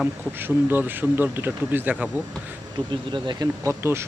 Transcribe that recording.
খুব সুন্দর সুন্দর দুটো টু পিস দেখাবো। টু পিস দুটো দেখেন কত।